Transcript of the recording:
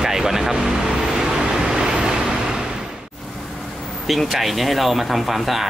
ไก่ก่อนนะครับ ตีนไก่เนี่ยให้เรามาทำความสะอาด